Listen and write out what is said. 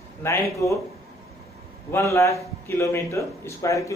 9 crore 1 lakh kilometre, square.